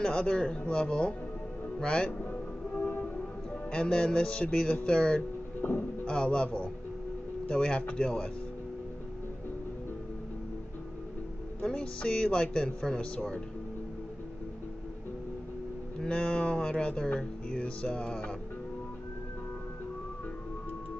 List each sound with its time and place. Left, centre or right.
0.0 s speech: centre
2.7 s music: left
3.7 s speech: centre
5.6 s speech: left
6.0 s speech: centre
11.7 s speech: centre
16.0 s speech: centre